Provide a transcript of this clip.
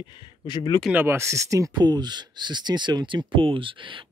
We should be looking at about 16 poles, 16, 17 poles.